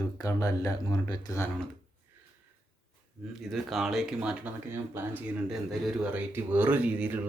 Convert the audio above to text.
വിൽക്കാണ്ടല്ല എന്ന് പറഞ്ഞിട്ട് വെച്ച സാധനമാണിത്. ഇത് കാളയ്ക്ക് മാറ്റണം എന്നൊക്കെ ഞാൻ പ്ലാൻ ചെയ്യുന്നുണ്ട്. എന്തായാലും ഒരു വെറൈറ്റി വേറൊരു രീതിയിലുള്ള.